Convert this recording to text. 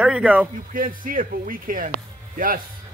There you go. You can't see it, but we can. Yes.